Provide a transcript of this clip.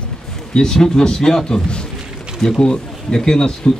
Є світле свято, яке нас тут.